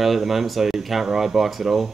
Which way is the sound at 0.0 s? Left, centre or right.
Centre.